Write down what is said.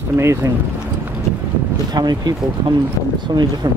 It's amazing just how many people come from so many different